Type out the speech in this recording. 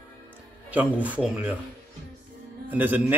Jungle Formula. And there's a